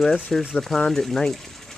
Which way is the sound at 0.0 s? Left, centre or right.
Centre.